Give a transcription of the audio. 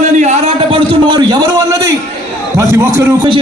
ఆరాటపడుతున్న వారు ఎవరు అన్నది ప్రతి ఒక్కరూ.